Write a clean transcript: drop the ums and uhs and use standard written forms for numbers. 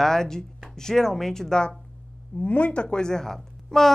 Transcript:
Geralmente dá muita coisa errada.